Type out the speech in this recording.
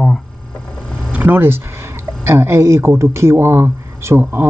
Notice A equal to QR, so